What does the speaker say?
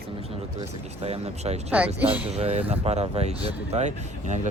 Myślę, że tu jest jakieś tajemne przejście. Tak. Wystarczy, że jedna para wejdzie tutaj i nagle